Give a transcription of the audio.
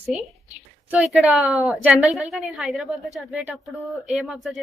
So ఇక్కడ జనరల్గా నేను హైదరాబాద్లో చదివేటప్పుడు ఏం అబ్జర్వ్.